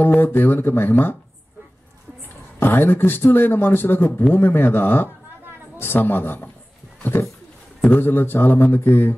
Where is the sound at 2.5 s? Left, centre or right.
Left.